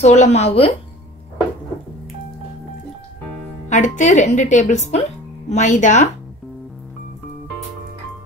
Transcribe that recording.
சோள மாவு, அடுத்து 2 டேபிள் ஸ்பூன் மைதா.